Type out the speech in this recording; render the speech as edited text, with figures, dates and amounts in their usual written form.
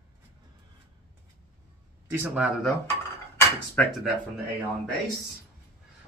Decent lather though. Expected that from the Aeon base.